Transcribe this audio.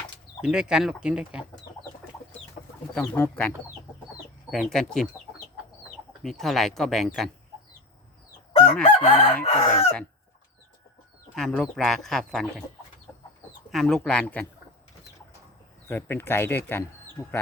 กินด้วยกันลูกกินด้วยกัน ไม่ต้องฮบกัน แบ่งกันกิน มีเท่าไหร่ก็แบ่งกัน มีมากมีน้อยก็แบ่งกัน ห้ามลบราคาบฟันกัน ห้ามลุกลานกัน เกิดเป็นไก่ด้วยกันลุกลาน